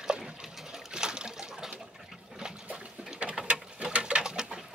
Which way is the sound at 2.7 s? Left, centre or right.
Right.